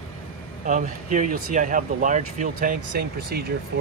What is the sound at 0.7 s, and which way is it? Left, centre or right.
Speech, right.